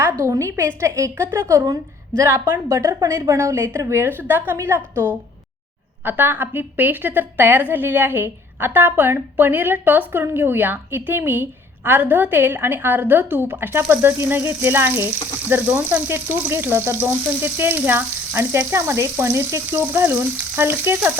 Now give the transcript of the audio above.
या दोन्ही पेस्ट एकत्र करून जर आपण बटर पनीर बनवले तर वेळसुद्धा कमी लागतो. आता आपली पेस्ट तर तयार झालेली आहे. आता आपण पनीरला टॉस करून घेऊया. इथे मी अर्ध तेल आणि अर्ध तूप अशा पद्धतीनं घेतलेलं आहे. जर 2 चमचे तूप घेतलं तर 2 चमचे तेल घ्या आणि त्याच्यामध्ये पनीरचे क्यूब घालून हलकेच आता.